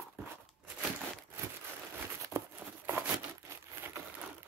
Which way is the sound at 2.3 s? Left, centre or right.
Right.